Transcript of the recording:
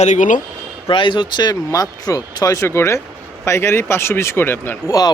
শাড়িগুলো প্রাইস হচ্ছে মাত্র 600 করে, পাইকারি 520 করে আপনার। ওয়াও।